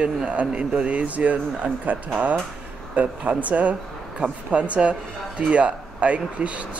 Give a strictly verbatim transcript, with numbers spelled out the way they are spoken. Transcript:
An Indonesien, an Katar, äh, Panzer, Kampfpanzer, die ja eigentlich